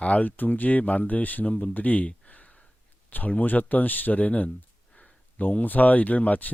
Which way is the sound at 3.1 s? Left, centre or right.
Left.